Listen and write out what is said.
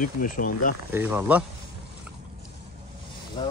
Gözükmüyor şu anda. Eyvallah.